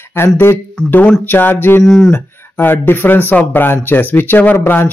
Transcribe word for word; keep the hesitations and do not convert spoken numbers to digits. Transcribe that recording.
And they don't charge in uh, difference of branches. Whichever branch.